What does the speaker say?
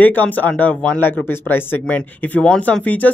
They comes under 1 lakh rupees price segment. If you want some features,